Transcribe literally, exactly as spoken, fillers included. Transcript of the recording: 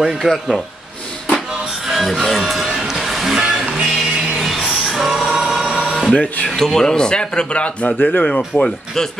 Enkratno. Jebem ti. Neće. To moram vse prebrati. Na delovima polja. Da.